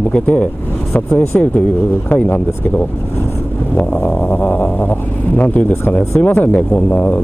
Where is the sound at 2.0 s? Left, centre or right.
Left.